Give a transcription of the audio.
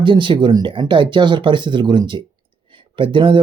Emergency గురించి అంటే అత్యవసర పరిస్థితుల గురించి. 18వ.